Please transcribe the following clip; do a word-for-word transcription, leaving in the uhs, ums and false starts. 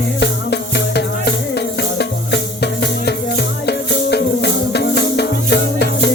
રામ મળ્યા રે, બાળપણ એને કહેવાય જો. બાળપણમાં.